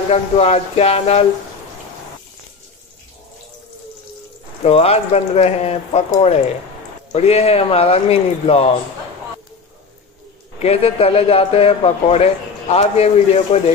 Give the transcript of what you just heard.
Welcome to our channel. तो आज बन रहे हैं पकोड़े और ये है हमारा मिनी ब्लॉग। कैसे तले जाते हैं पकोड़े, आप ये वीडियो को देख।